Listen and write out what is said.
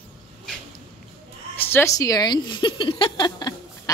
Stress yarn.